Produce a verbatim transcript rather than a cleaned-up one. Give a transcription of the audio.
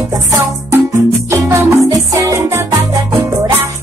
E vamos ver se ainda dá pra decorar.